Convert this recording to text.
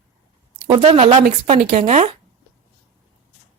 ஒரு தடவை நல்லா மிக்ஸ் பண்ணிக்கோங்க.